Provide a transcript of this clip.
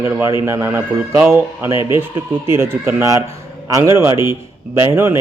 આંગણવાડીના નાના ભૂલકાઓ અને બેસ્ટ કૃતિ રજૂ કરનાર આંગણવાડી બહેનોને.